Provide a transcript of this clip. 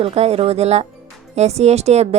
ಶುಲ್ಕ ಇರುವುದಿಲ್ಲ. SC, ST.